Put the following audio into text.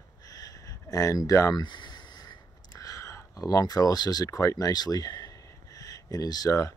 And Longfellow says it quite nicely in his